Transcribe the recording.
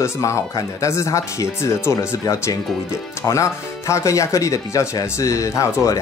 是蛮好看的，但是它铁质的做的是比较坚固一点。好，那它跟亚克力的比较起来是，它有做了两。